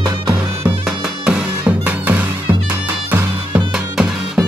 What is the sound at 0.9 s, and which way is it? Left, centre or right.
Music, centre.